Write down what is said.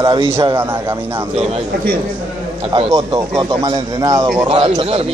Maravilla gana caminando. Sí, a Coto, Coto mal entrenado, borracho, terminó.